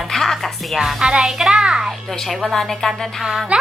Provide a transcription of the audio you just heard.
ท่าอากาศยาน อะไรก็ได้ โดยใช้เวลาในการเดินทาง และ